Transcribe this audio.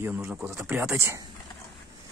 Ее нужно куда-то прятать.